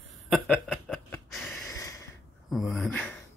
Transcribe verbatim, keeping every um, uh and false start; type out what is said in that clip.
But.